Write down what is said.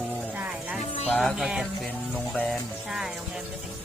ใช่แล้ว สีฟ้าก็จะเป็นโรงแรม ใช่ โรงแรมจะเป็น